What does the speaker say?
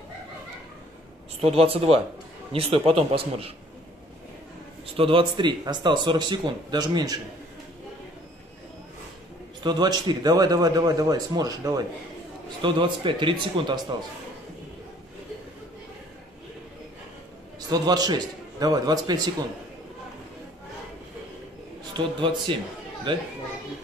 122. Не стой, потом посмотришь. 123. Осталось 40 секунд, даже меньше. 124. Давай, давай, давай, давай, сможешь, давай. 125, 30 секунд осталось. 126. Давай, 25 секунд. 127, да?